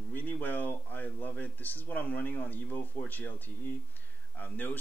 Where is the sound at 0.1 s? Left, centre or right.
Left.